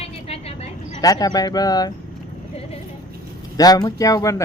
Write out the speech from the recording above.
Tata, bye bye. જાઓ, મૂકી આવો બંધ.